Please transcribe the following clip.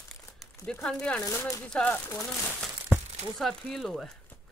दिखांदी आने ना मैं जिसा वो ना, उसा फील हो है।